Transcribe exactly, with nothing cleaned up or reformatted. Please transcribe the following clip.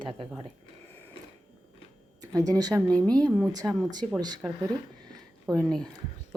থাকে ঘরে। ওই জন্য সব নেমেই মুছামুছি পরিষ্কার করে করে নিই।